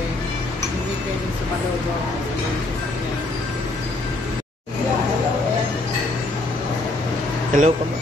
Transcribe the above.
Hindi pwedeng sumalubong sa mga sasakyan. Hello po.